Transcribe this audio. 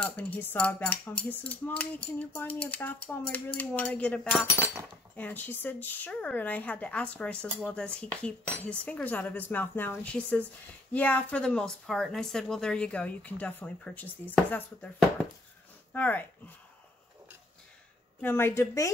Up and he saw a bath bomb. He says, "Mommy, can you buy me a bath bomb? I really want to get a bath." And she said, "Sure." And I had to ask her, I says, "Well, does he keep his fingers out of his mouth now?" And she says, "Yeah, for the most part." And I said, "Well, there you go. You can definitely purchase these because that's what they're for." All right. Now my debate